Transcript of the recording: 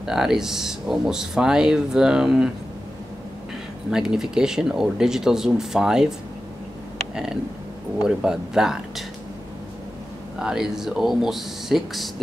That is almost 5 magnification or digital zoom 5. And what about that? That is almost 6.